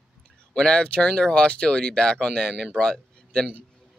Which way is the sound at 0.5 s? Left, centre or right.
Centre.